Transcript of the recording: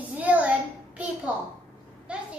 Zealand people.